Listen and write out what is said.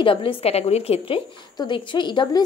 EWS ক্যাটাগরির ক্ষেত্রে। তো দেখছো, ইডব্লিউএস।